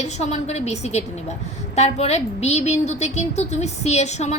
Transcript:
এর সমান করে বিসি কেটে নিবা। তারপরে বি বিন্দুতে কিন্তু তুমি সি এর সমান।